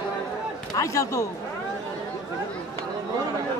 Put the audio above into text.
আইসাল তো।